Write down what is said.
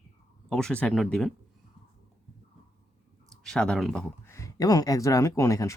অবশ্যই side note দিবেন, সাধারণ বাহু। এবং একজোড়া আমি কোণ এখানে।